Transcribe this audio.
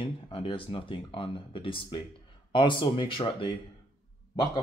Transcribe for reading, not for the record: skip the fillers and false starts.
And there's nothing on the display. Also, make sure at the back of